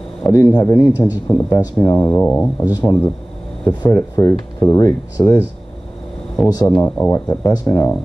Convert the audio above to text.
I didn't have any intention of putting the bass minnow on at all. I just wanted to thread it through for the rig. So there's, all of a sudden I whacked that bass minnow on.